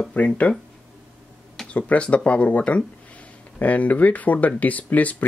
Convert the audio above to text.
Printer. So press the power button and wait for the display.